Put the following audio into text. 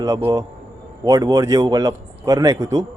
મતલબ ward ward જેવું મતલબ કરી નાખ્યું હતું.